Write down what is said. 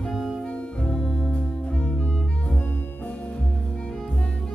(no speech)